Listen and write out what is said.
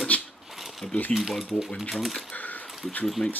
I believe I bought when drunk, which would make